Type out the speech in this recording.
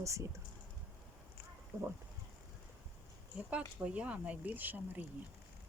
Світу. От. Яка твоя найбільша мрія?